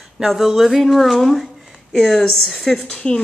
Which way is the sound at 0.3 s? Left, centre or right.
Centre.